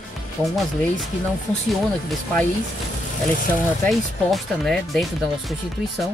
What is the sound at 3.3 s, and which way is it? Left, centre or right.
Speech, left.